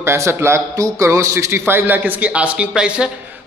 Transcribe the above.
65 लाख, 2 करोड़ 65 लाख इसकी asking price है।